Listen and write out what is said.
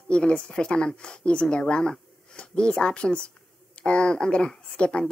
Even this is the first time I'm using the Aurama. These options, I'm gonna skip on